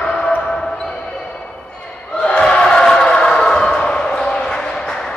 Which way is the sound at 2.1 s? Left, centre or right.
Centre.